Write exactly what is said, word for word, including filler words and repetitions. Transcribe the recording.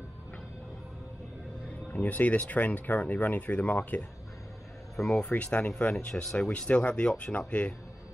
And you'll see this trend currently running through the market for more freestanding furniture. So we still have the option up here.